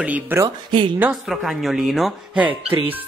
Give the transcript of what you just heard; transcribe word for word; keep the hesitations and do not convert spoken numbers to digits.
Libro, il nostro cagnolino è triste.